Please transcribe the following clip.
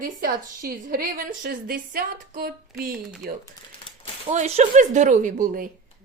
56 гривень 60 копійок. Ой, щоб ви здорові були.